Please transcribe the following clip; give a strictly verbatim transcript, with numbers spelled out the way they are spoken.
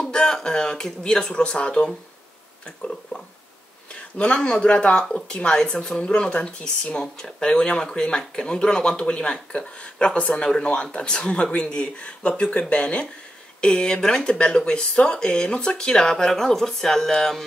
Eh, che vira sul rosato, eccolo qua. Non hanno una durata ottimale, nel senso non durano tantissimo, cioè paragoniamo a quelli di MAC, non durano quanto quelli MAC, però costano un euro e novanta, insomma, quindi va più che bene. E è veramente bello questo, e non so chi l'aveva paragonato forse al,